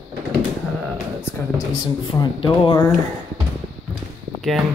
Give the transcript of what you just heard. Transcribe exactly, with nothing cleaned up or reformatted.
Uh, it's got a decent front door. Again,